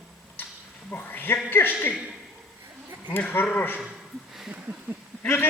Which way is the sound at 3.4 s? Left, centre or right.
Left.